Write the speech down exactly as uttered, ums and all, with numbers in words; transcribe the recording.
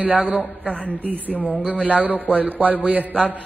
Milagro grandísimo, un milagro con el cual voy a estar.